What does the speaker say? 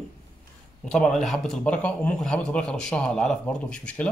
وطبعا عليه حبه البركة، وممكن حبه البركة رشها على العلف برده مفيش مشكلة.